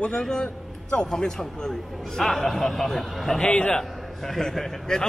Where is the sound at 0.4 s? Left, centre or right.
Left.